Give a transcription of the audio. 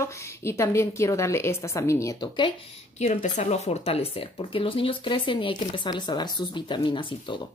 Y también quiero darle estas a mi nieto, ¿ok? Quiero empezarlo a fortalecer porque los niños crecen y hay que empezarles a dar sus vitaminas y todo.